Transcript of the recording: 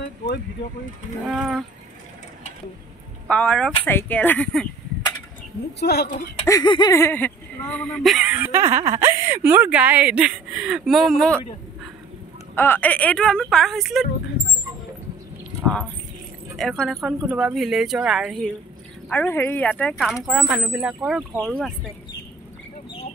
গৈ ভিডিঅ' কৰি। Power of cycle. মোক চোৱা আকৌ। মোৰ গাইড মোৰ এইটো আমি পাৰ হৈছিলোঁ। অঁ, এখন কোনোবা ভিলেজৰ আৰ্হি। আৰু হেৰি, ইয়াতে কাম কৰা মানুহবিলাকৰ ঘৰো আছে।